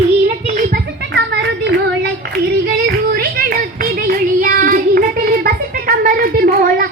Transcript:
ദീനത്തിൽ ലിബസിട്ട കമറുതി മോള ചിരികളിൽ ഹൂറികൾ ഒത്തിതയൊളിയായി. ദീനത്തിൽ ലിബസിട്ട കമറുതി മോള.